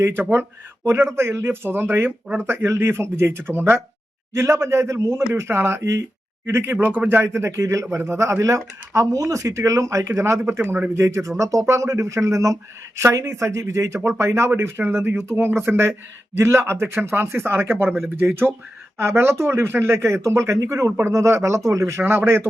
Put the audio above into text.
വിജയിച്ചപ്പോൾ ഒരിടത്ത് LDF സ്വതന്ത്രയും ഒരിടത്ത് LDFും വിജയിച്ചിട്ടുമുണ്ട്. ജില്ലാ പഞ്ചായത്തിൽ 3 ഡിവിഷനാണ് ഈ ഇടുക്കി ബ്ലോക്ക് പഞ്ചായത്തിന്റെ കീഴിൽ വരുന്നത്. അതിൽ ആ 3 സീറ്റുകളിലും ഐക്യ ജനാധിപത്യ മുന്നണി വിജയിച്ചിട്ടുണ്ട്. തോപ്രാംകുടി ഡിവിഷനിൽ നിന്നും ഷൈനി സജി വിജയിച്ചപ്പോൾ പൈനാവ് ഡിവിഷനിൽ നിന്ന് യൂത്ത് കോൺഗ്രസിന്റെ ജില്ലാ അധ്യക്ഷൻ ഫ്രാൻസിസ് അറയ്ക്കപ്പറമ്പിൽ വിജയിച്ചു. വെള്ളത്തൂവൽ ഡിവിഷനിലേക്ക് എത്തുമ്പോൾ കഞ്ഞിക്കുഴി ഉൾപ്പെടുന്നത് വെള്ളത്തൂവൽ ഡിവിഷനാണ്. അവിടെ.